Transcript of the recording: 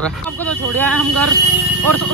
आपको तो छोड़े आए हम घर और।